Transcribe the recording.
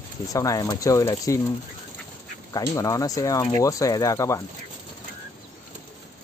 Thì sau này mà chơi là chim cánh của nó sẽ múa xòe ra các bạn.